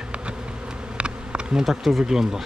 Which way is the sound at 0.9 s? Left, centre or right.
Right.